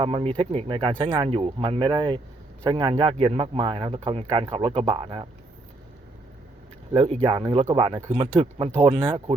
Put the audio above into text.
มันมีเทคนิคในการใช้งานอยู่ มันไม่ได้ใช้งานยากเย็นมากมายนะการขับรถกระบะนะ แล้วอีกอย่างหนึ่งรถกระบะเนี่ยคือมันถึกมันทนนะคุณ